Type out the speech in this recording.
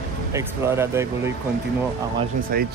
Explorarea Daegului continuă, am ajuns aici.